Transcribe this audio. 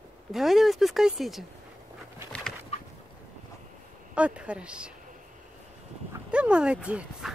Давай, давай, спускайся, Иджи. Вот хорошо. Да молодец.